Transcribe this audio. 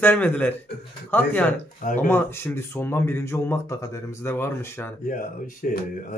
Göstermediler. Hak Neyse, yani. Ama şimdi sondan birinci olmak da kaderimizde varmış yani. Ya o şey.